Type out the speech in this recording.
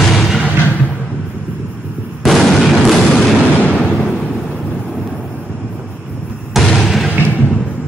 (no speech)